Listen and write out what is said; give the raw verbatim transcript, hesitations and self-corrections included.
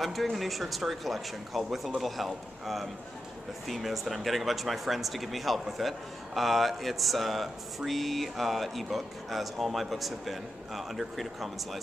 I'm doing a new short story collection called With a Little Help. Um, the theme is that I'm getting a bunch of my friends to give me help with it. Uh, it's a free uh, ebook, as all my books have been, uh, under Creative Commons license.